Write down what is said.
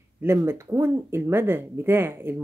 لما تكون المدى بتاع.